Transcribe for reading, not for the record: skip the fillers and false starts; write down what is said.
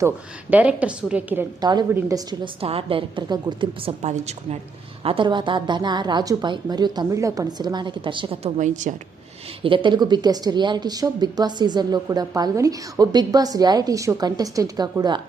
Director Surya Kiran Tollywood ఇండస్ట్రీలో star డైరెక్టర్గా గుర్తింపు సంపాదించుకున్నాడు. ఆ తర్వాత ధన, రాజుభాయ్ మరియు తమిళ్లో పలు సినిమాలకి దర్శకత్వం వహించారు. ఇక Telugu biggest reality show Bigg Boss సీజన్లో కూడా పాల్గొని ఓ big boss reality show కంటెస్టెంట్గా కూడా.